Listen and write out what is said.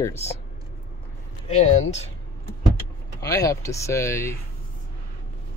And I have to say,